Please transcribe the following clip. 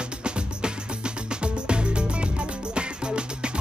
(no speech)